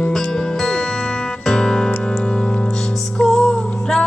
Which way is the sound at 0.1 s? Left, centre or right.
Centre.